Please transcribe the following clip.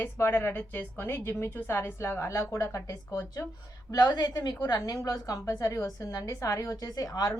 Lace border attach చేసుకొని Jimmy Choo saris లాగా అలా కూడా కట్టేసుకోవచ్చు. బ్లౌజ్ అయితే మీకు running blouse compulsory వస్తుందండి. సారీ వచ్చేసి 6.